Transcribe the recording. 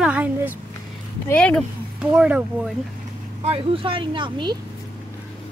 Behind this big board of wood. All right, who's hiding now? Me?